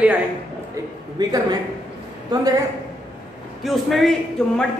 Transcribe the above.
ले आए एक बीकर में, तो हम देखें कि उसमें भी जो मड।